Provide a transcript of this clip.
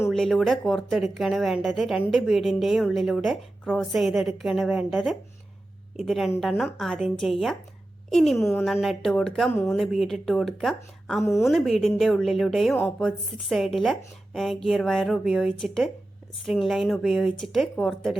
ഉള്ളിലൂടെ കോർത്തെടുക്കുകയാണ് വേണ്ടത്. രണ്ട് ബീഡിന്റെയും ഉള്ളിലൂടെ ക്രോസ് ചെയ്തെടുക്കുകയാണ് വേണ്ടത്. ഇത് രണ്ടെണ്ണം ആദ്യം ചെയ്യാം. ഇനി മൂന്നെണ്ണം ഇട്ട് കൊടുക്കുക. 3 ബീഡ് ഇട്ട് കൊടുക്കുക. ആ 3 ബീഡിന്റെ ഉള്ളിലൂടെയും ഓപ്പോസിറ്റ് സൈഡിലെ ഗിയർ വയർ ഉപയോഗിച്ചിട്ട് സ്ട്രിങ് ലൈൻ ഉപയോഗിച്ചിട്ട് കോർത്തെടുക്കുക.